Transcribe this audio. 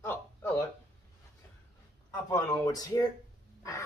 Oh, hello. Up on onwards here.